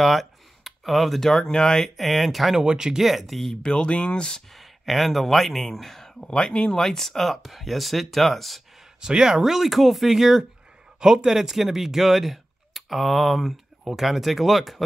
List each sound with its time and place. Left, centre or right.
0.0 s speech: centre
2.0 s speech: centre
2.6 s speech: centre
3.0 s speech: centre
3.6 s speech: left
4.5 s speech: centre
6.3 s speech: left; by 8.6 s centre
9.0 s speech: centre
9.4 s speech: centre